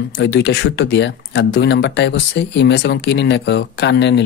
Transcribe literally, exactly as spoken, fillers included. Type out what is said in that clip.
ওই দুইটা সূত্র দিয়ে। আর দুই নাম্বার টাইপ হচ্ছে ইমেজ এবং কি নির্ণয় করো, কার্নেল।